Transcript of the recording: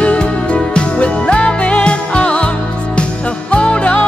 With loving arms to hold on.